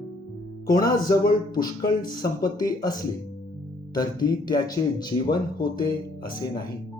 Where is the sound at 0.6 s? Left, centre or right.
Centre.